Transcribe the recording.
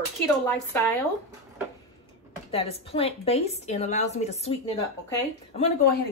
Keto lifestyle that is plant-based and allows me to sweeten it up, okay? I'm gonna go ahead and